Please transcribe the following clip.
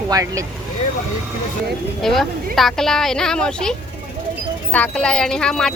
वाढलेत. हे बघ, टाकला आहे ना हा मावशी, टाकला आहे आणि हा.